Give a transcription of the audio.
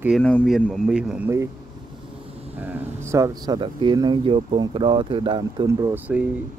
គារនឹងមានមមីសមមីសសុទ្ធសុទ្ធអាគារនឹងយកពងក្តរធ្វើដើមទុនរស់ស៊ី។